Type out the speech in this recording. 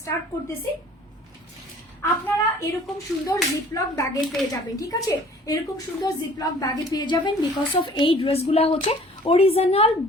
Start করতেছি। আপনারা এরকম সুন্দর জিপলক ব্যাগে পেয়ে যাবেন, ঠিক আছে? এরকম সুন্দর জিপলক ব্যাগে পেয়ে যাবেন, because of এই ড্রেসগুলো হচ্ছে অরিজিনাল।